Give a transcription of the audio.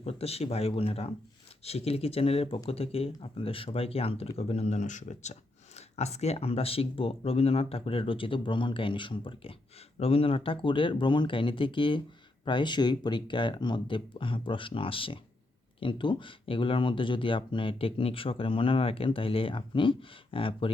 প্রত্যাশী ভাই বোনেরা, শিখিলিখি চ্যানেলের পক্ষ থেকে আপনাদের সবাইকে আন্তরিক অভিনন্দন ও শুভেচ্ছা। আজকে আমরা শিখব রবীন্দ্রনাথ ঠাকুরের রচিত ভ্রমণ কাহিনী সম্পর্কে। রবীন্দ্রনাথ ঠাকুরের ভ্রমণ কাহিনী থেকে প্রায়শই পরীক্ষার মধ্যে প্রশ্ন আসে, কিন্তু এগুলোর মধ্যে যদি আপনি টেকনিক সহকারে মনে না রাখেন তাহলে আপনি।